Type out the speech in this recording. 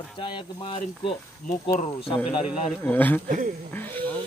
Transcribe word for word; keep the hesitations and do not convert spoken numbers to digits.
Percaya kemarin kok mukor sampai lari-lari kok.